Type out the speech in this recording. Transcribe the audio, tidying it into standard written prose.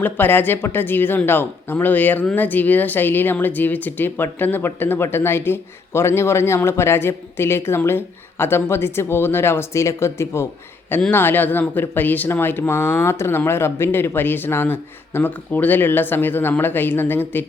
നമ്മൾ പരാജയപ്പെട്ട ജീവിതം ഉണ്ടാവും. നമ്മൾ ഉയർന്ന ജീവിത ശൈലിയിൽ നമ്മൾ ജീവിച്ചിട്ട് പെട്ടെന്ന് പെട്ടെന്ന് പെട്ടെന്നായിട്ട് കുറഞ്ഞ് കുറഞ്ഞ് നമ്മൾ പരാജയത്തിലേക്ക് നമ്മൾ അധംപതിച്ച് പോകുന്ന ഒരവസ്ഥയിലൊക്കെ എത്തിപ്പോകും. എന്നാലും അത് നമുക്കൊരു പരീക്ഷണമായിട്ട് മാത്രം, നമ്മളെ റബ്ബിന്റെ ഒരു പരീക്ഷണമാണ്. നമുക്ക് കൂടുതലുള്ള സമയത്ത് നമ്മളെ കയ്യിൽ നിന്ന് എന്തെങ്കിലും തെറ്റ്.